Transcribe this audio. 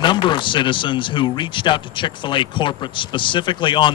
Number of citizens who reached out to Chick-fil-A corporate specifically on